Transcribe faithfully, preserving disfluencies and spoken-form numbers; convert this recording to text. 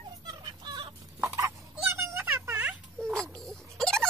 Yan ang papa. Baby. Hindi ba.